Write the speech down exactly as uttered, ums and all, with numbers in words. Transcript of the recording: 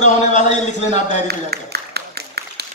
होने वाला, ये लिख लेना आप डायरी में जाकर।